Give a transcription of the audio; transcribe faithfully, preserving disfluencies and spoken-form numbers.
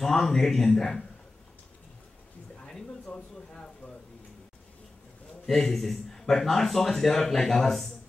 Strong negative engram. These animals also have uh, the chakras? Yes, yes, yes. But not so much developed like ours.